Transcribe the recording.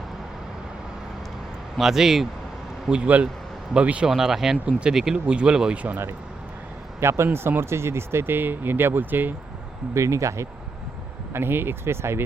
माझंही उज्ज्वल भविष्य होणार आहे आणि तुमचं देखील उज्ज्वल भविष्य होणार आहे. ते आपण समोरचे जे दिसतंय ते इंडिया बुलचे बिल्डिंग आहेत आणि हे एक्सप्रेस हायवे.